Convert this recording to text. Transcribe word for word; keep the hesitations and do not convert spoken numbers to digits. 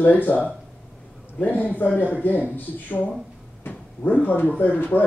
Later, Glenn Henning phoned me up again. He said, Sean, Rincon, your favorite break.